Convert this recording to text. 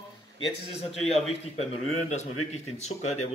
Jetzt ist es natürlich auch wichtig beim Rühren, dass man wirklich den Zucker, der